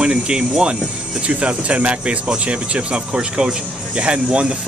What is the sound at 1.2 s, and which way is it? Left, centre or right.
Speech, right.